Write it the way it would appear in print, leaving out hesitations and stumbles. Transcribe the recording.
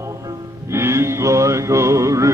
Peace like a